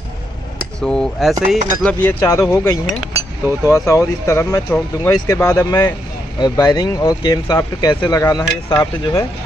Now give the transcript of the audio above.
सो ऐसे ही मतलब ये चारों हो गई हैं, तो थोड़ा सा और इस तरह मैं ठोक दूंगा। इसके बाद अब मैं बैरिंग और केम शाफ्ट कैसे लगाना है, ये शाफ्ट जो है।